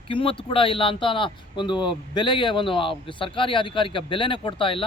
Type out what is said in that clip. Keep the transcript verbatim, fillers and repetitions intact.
ಕಿಮ್ಮತ್ತು ಕೂಡ ಇಲ್ಲ ಅಂತ ನಾ- ಒಂದು ಬೆಲೆಗೆ ಒಂದು ಸರ್ಕಾರಿ ಅಧಿಕಾರಿಗೆ ಬೆಲೆನೇ ಕೊಡ್ತಾ ಇಲ್ಲ.